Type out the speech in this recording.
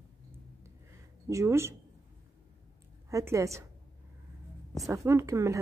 جوج، ها ثلاثة. صافي ونكمل.